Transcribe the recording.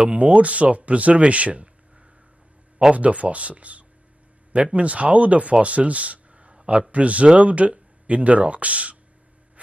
The modes of preservation of the fossils. That means how the fossils are preserved in the rocks.